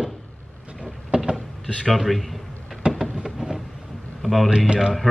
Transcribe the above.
Discovery about a